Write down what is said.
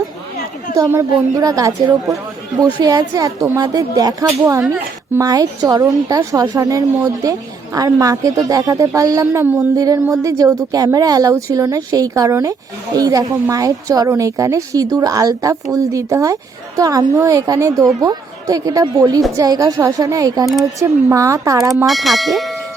তো আমার বন্ধুরা গাছের ওপর বসে আছে, আর তোমাদের দেখাবো আমি মায়ের চরণটা শ্মশানের মধ্যে। আর মাকে তো দেখাতে পারলাম না মন্দিরের মধ্যে, যেহেতু ক্যামেরা অ্যালাউ ছিল না সেই কারণে। এই দেখো মায়ের চরণ, এখানে সিঁদুর আলতা ফুল দিতে হয়, তো আমিও এখানে দেবো। তো এটা বলির জায়গা শ্মশানে, এখানে হচ্ছে মা তারা মা থাকে।